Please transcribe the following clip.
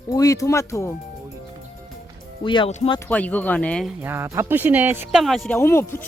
오이, 토마토. 오이하고 토마토가 익어가네. 야, 바쁘시네. 식당 하시래. 어머, 부추.